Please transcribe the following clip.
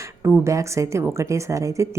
2 bags అయితే ఒకటేసారి అయితే.